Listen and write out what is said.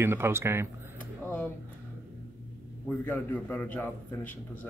In the postgame? We've got to do a better job of finishing possessions.